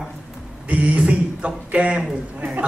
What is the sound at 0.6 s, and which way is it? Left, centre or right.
A man's voice, right.